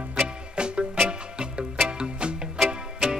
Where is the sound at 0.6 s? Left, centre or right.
Right.